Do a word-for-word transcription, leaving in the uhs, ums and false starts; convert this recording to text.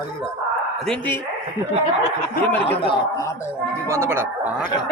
అదేంటి? ఏ మరి కింద? మీ వందపడ పాట.